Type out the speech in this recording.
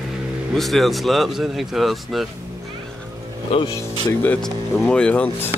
Moest hij aan het slapen zijn, ging hij wel snel. Oh, check dit. Een mooie hand.